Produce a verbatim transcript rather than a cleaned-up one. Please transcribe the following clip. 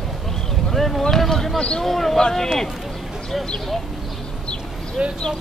Guardemos, guardemos, que es más seguro, guardemos.